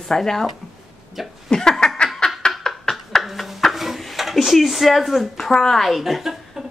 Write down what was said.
Side out. Yep. She says with pride.